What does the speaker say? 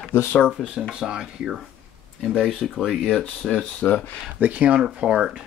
The surface inside here. And basically it's the counterpart.